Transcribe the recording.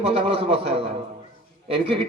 10ാം class പാസ്സായതാണ്. എനിക്ക്.